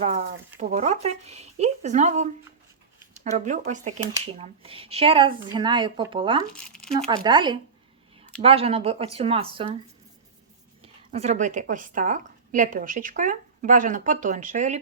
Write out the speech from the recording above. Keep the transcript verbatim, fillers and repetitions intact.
Два повороти і знову роблю ось таким чином. Ще раз згинаю пополам, ну а далі бажано би оцю масу зробити ось так, ляпьошечкою, бажано потоншою.